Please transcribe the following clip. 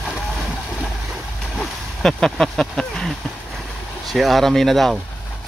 Si Aramina daw.